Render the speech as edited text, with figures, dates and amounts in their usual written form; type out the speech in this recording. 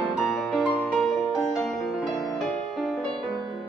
(no speech)